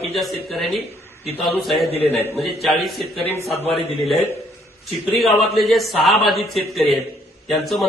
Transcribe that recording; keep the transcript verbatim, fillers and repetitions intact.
बाकीच्या शेतकऱ्यांनी तिथं अजून सह्या दिले नाहीत. म्हणजे चाळीस शेतकऱ्यांनी सातबारे दिलेले आहेत. चिपरी गावातले जे सहा बाधित शेतकरी आहेत, त्यांचं म्हणणं.